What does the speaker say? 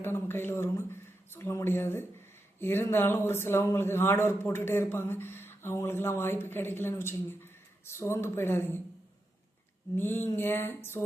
நம்ம கையில் வரும்னு சொல்ல முடியாது. இருந்தாலும் ஒரு சிலவங்களுக்கு ஹார்ட் ஒர்க் போட்டுகிட்டே இருப்பாங்க, அவங்களுக்கெல்லாம் வாய்ப்பு கிடைக்கலன்னு வச்சுக்கோங்க, சோர்ந்து போயிடாதீங்க. நீங்கள்.